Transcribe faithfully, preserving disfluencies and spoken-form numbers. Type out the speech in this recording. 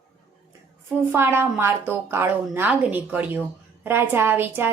ફૂંફાડા મારતો કાળો નાગ નીકળ્યો. રાજા વિચાર.